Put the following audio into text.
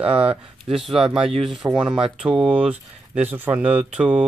This is I might use it for one of my tools. This one for another tool.